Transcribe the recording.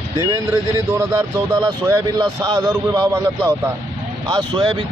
देवेंद्रजींनी 2014ला सोयाबीनला 6,000 रुपये भाव मागितला होता. आज सोयाबीन.